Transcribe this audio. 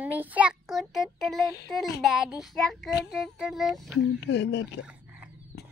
Mommy shark, daddy shark.